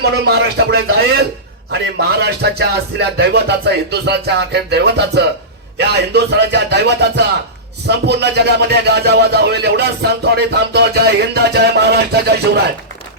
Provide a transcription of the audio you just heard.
म्हणून महाराष्ट्रापुढे जाईल आणि महाराष्ट्राच्या असलेल्या दैवताचं, हिंदुस्थानच्या अखेर दैवताचं, या हिंदुस्थानाच्या दैवताचा संपूर्ण जगामध्ये गाजावाजा होईल, एवढाच सांगतो आणि थांबतो. जय हिंद, जय महाराष्ट्र, जय शिवराय.